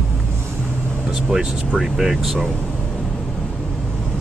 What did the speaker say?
This place is pretty big, so.